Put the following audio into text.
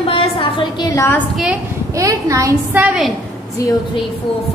Number आखिर के last के 897 0345।